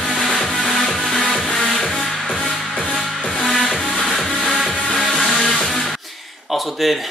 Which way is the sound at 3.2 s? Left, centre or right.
Centre.